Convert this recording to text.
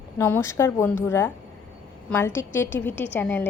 নমস্কার বন্ধুরা, multi creativity চ্যানেলে।